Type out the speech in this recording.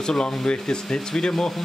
So lang möchte ich jetzt nicht das Video machen.